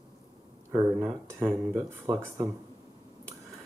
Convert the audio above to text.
Or not tin, but flux them.